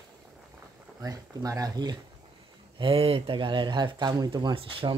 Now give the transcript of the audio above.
Olha que maravilha. Eita, galera, vai ficar muito bom esse chão.